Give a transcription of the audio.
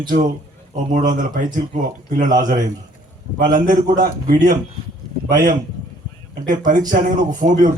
ఓ 300 పైచిలకు పిల్లలు హాజరైంది. వాళ్ళందరూ కూడా బిడియం, భయం, అంటే పరీక్ష అనేది ఒక ఫోబియా.